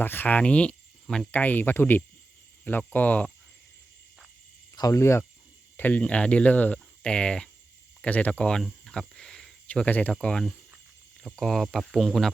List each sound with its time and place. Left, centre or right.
0.0 s speech: left; by 1.3 s centre
1.3 s speech: left
4.7 s cricket: left
4.9 s speech: left
5.7 s speech: left
6.0 s speech: left
7.0 s speech: centre
8.6 s cricket: centre
9.6 s speech: left
10.1 s speech: centre